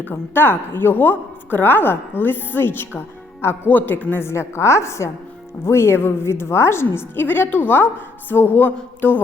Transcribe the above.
Так, його вкрала лисичка, а котик не злякався, виявив відважність і врятував свого товариша.